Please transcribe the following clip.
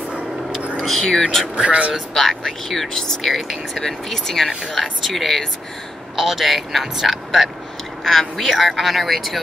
Huge crows, black, like huge scary things have been feasting on it for the last 2 days, all day, nonstop. But we are on our way to go.